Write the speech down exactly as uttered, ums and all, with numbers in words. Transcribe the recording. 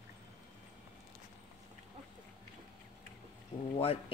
What